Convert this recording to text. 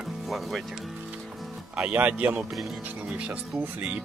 В этих. А я одену приличные сейчас туфли и